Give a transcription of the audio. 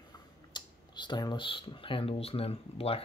Stainless handles and then black